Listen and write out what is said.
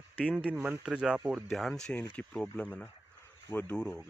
3 दिन मंत्र जाप और ध्यान से इनकी प्रॉब्लम है ना वो दूर हो गई।